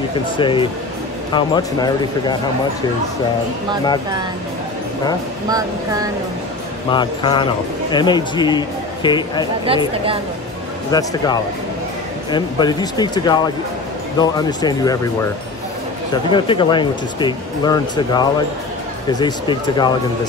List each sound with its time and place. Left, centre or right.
0.4 s speech: centre
6.9 s speech: centre
9.7 s speech: centre
10.9 s speech: centre
16.1 s speech: centre